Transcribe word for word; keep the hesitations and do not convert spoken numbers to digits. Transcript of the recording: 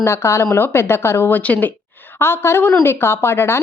ఉన్న కాలంలో పెద్ద కరువు వచ్చింది. ఆ కరువు నుండి కాపాడడానికి.